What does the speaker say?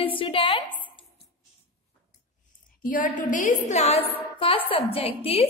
Students, your today's class first subject is